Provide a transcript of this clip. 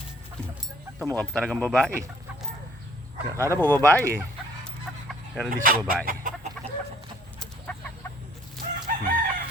Ito mukhang talagang babae. Akala mo babae eh. Pero hindi siya babae.